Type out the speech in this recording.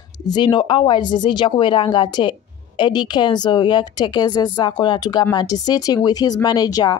Zino awards zijja kubeera nga ate Eddy Kenzo yategeezezzaako n'atugamba nti sitting with his manager.